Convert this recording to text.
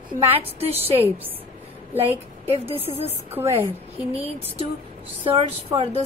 Match the shapes. Like if this is a square, he needs to search for the